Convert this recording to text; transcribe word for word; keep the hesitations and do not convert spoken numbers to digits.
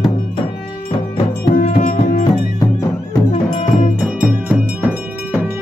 (no speech)